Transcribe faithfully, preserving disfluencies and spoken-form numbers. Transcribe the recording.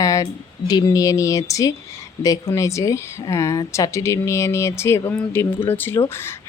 ডিম নিয়ে নিয়েছি। দেখুন, এই যে চারটি ডিম নিয়ে নিয়েছি এবং ডিমগুলো ছিল।